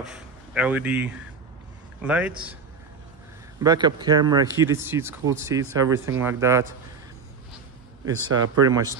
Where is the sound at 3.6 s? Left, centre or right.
Centre.